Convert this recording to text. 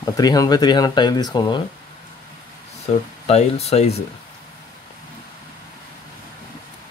300 by 300 tile తీసుకుందాం. So tile size.